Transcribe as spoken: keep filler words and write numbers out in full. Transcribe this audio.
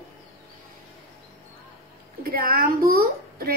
ഗ്രാമ്പു.